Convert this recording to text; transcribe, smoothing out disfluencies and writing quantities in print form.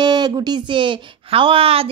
মেঘ উঠিছে, হাওয়া।